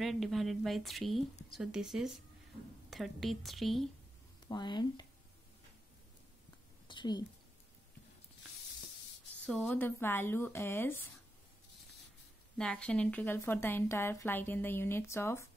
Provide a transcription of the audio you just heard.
Divided by 3, so this is 33.3. So the value is the action integral for the entire flight in the units of